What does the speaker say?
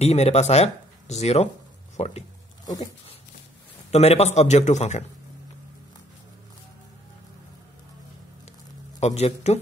D मेरे पास आया 0 40। Okay, तो मेरे पास ऑब्जेक्टिव